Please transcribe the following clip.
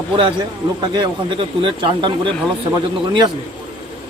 পড়ে আছে, লোকটাকে ওখান থেকে তুলে চান টান করে ভালো সেবা যত্ন করে নিয়ে আসলো।